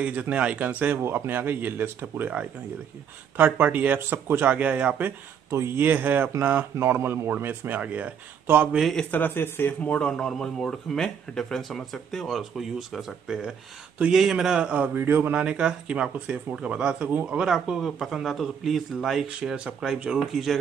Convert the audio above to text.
जितने आइकन्स है वो अपने आ गए, ये लिस्ट है पूरे आइकन, ये देखिए third party app सब कुछ आ गया है यहाँ पे। तो ये है अपना नॉर्मल मोड में इसमें आ गया है। तो आप इस तरह से सेफ मोड और नॉर्मल मोड में डिफरेंस समझ सकते हैं और उसको यूज़ कर सकते हैं। तो यही है मेरा वीडियो बनाने का कि मैं आपको सेफ मोड का बता सकूं। अगर आपको पसंद आता है तो please like share subscribe जरूर कीजिएगा।